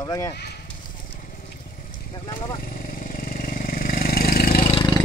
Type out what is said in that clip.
Đó nha. Nóng lắm á.